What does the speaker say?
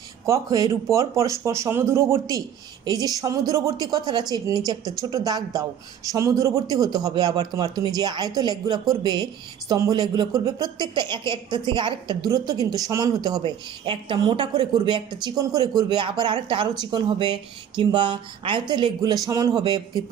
ক খ এর উপর পরস্পর সমদূরবর্তী, এই যে সমদূরবর্তী কথাটা আছে, এটার নিচে একটা ছোট দাগ দাও, সমদূরবর্তী হতে হবে। আবার তুমি যে আয়তলেখগুলো করবে, স্তম্ভলেখগুলো করবে, প্রত্যেকটা এক একটা থেকে আরেকটা দূরত্ব কিন্তু সমান হতে হবে। একটা মোটা করে করবে, একটা চিকন করে করবে, আবার আরেকটা আরও চিকন হবে, কিংবা আয়তলেখগুলো সমান হবে।